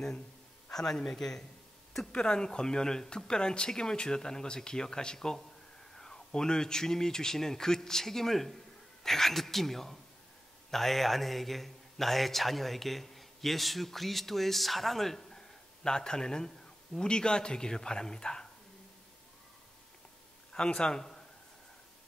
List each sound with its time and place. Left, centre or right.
0.7 s a woman's voice: centre
20.5 s speech: left